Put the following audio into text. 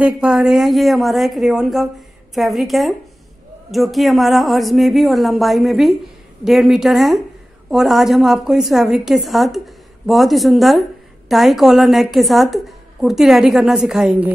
देख पा रहे हैं ये हमारा एक रेयॉन का फैब्रिक है जो कि हमारा अर्ज में भी और लंबाई में भी 1.5 मीटर है। और आज हम आपको इस फैब्रिक के साथ बहुत ही सुंदर टाई कॉलर नेक के साथ कुर्ती रेडी करना सिखाएंगे।